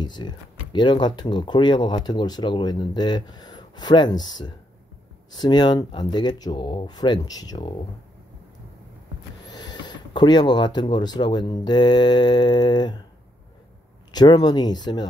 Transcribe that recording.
얘랑 같은 거, Korean과 같은 걸 쓰라고 했는데 France 쓰면 안 되겠죠. French죠. Korean과 같은 거를 쓰라고 했는데 Germany 쓰면.